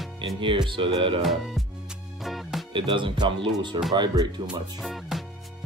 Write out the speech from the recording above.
in here so that it doesn't come loose or vibrate too much.